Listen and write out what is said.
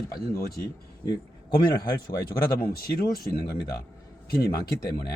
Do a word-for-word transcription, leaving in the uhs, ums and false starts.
빠져나오지 이 고민을 할 수가 있죠. 그러다 보면 싫을 수 있는 겁니다. 핀이 많기 때문에.